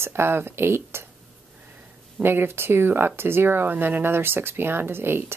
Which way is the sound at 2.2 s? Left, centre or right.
Right.